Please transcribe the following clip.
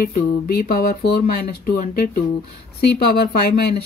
2, b power 4 minus 2 అంటే 2, c power 5 minus.